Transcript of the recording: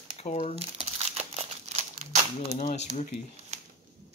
card. Really nice rookie.